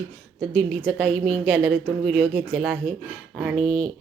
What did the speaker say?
तर दिंडीचं काही मी गॅलरीतून व्हिडिओ घेतलेला आहे आणि.